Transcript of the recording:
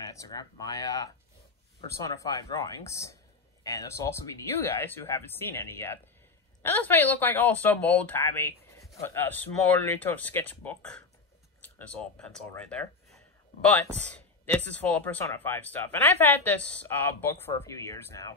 Instagram, my Persona 5 drawings. And this will also be to you guys who haven't seen any yet. Now this may look like, oh, some old-timey, a small little sketchbook. This little pencil right there. But this is full of Persona 5 stuff. And I've had this book for a few years now.